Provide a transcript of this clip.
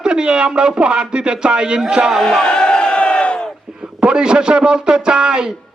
নিয়ে আমরা উপহার দিতে চাই ইনশাআল্লাহ। পরিশেষে বলতে চাই,